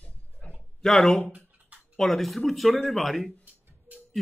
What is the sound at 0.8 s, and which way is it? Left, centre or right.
Speech, centre.